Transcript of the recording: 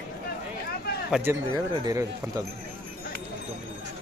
18 కదా, 20, 19.